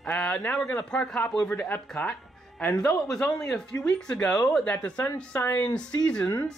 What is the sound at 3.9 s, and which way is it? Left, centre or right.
Speech, centre.